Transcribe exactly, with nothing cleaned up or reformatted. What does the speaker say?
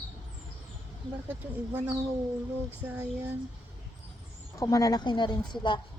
Bakit yung iba nahulog? Sayang. Kung malalaki na rin sila.